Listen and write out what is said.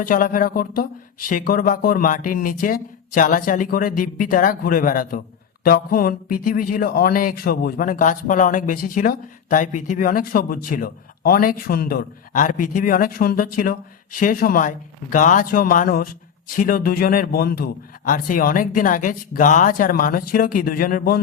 চলাফেরা করত, শেকড় বাকড় মাটির নিচে চালাচালি করে দিব্যি তারা ঘুরে বেড়াতো। তখন পৃথিবী ছিল অনেক সবুজ, মানে গাছপালা অনেক বেশি ছিল, তাই পৃথিবী অনেক সবুজ ছিল, অনেক সুন্দর। আর পৃথিবী অনেক সুন্দর ছিল। সে সময় গাছ ও মানুষ ছিল দুজনের বন্ধু। আর সেই অনেক দিন আগে গাছ আর মানুষ ছিল কি দুজনের বন্ধু।